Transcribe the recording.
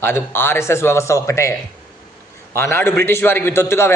అది ఆర్ఎస్ఎస్ వ్యవస్థ ఒక్కటే. ఆనాడు బ్రిటిష్ వారికి తొత్తుగా.